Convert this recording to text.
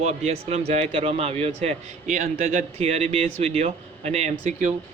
અભ્યાસક્રમ જાહેર કરવામાં આવ્યો છે. એ અંતર્ગત theory base video અને એમસીક્યુ.